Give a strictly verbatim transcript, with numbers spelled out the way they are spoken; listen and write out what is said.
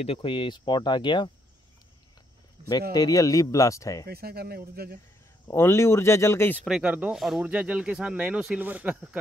देखो ये स्पॉट आ गया, bacteria leaf blast है। कैसा करना है ऊर्जा जल? ओनली ऊर्जा जल का स्प्रे कर दो और ऊर्जा जल के साथ नैनो सिल्वर का।